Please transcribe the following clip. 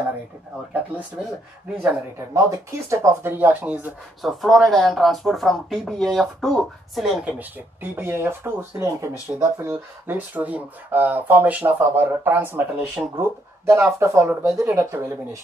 Our catalyst will regenerate it. Now the key step of the reaction is, so fluoride ion transferred from TBAF to silane chemistry, TBAF to silane chemistry, that will leads to the formation of our transmetallation group, then after followed by the reductive elimination.